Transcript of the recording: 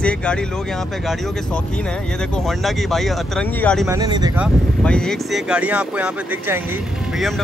एक गाड़ी, लोग यहाँ पे गाड़ियों के शौकीन हैं। ये देखो होंडा की भाई अतरंगी गाड़ी मैंने नहीं देखा भाई, एक से एक गाड़ियाँ आपको यहाँ पे दिख जाएंगी। BMW।